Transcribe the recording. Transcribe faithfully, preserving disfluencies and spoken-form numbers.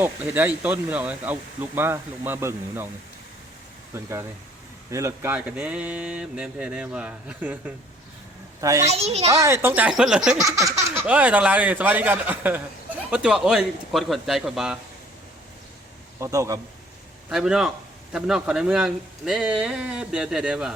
กเฮ็ดได้อีต้นพี่น้องเอ้ยเอาลุกมาลุกมาเบิ่งพี่น้องนี่ เพิ่นกันนี่ นี่รถกายกันแนมแนมแท้แนมมา ไทยเอ้ยตกใจหมดเลย เอ้ยทางหลังนี่สวัสดีกัน ว่าจัวโอ้ยคนขวัญใจคนบา ออโต้กับ ไทยพี่น้องไทยพี่น้องเขาในเมืองเน่ เดี๋ยวแต่เดี๋ยวว่า